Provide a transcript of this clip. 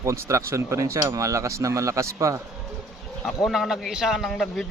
Construction pa rin siya, malakas na malakas pa. Ako nang nag-iisa nang nagbibigay.